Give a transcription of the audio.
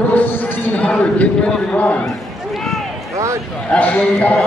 Girls 1600, get ready to run. Ashley.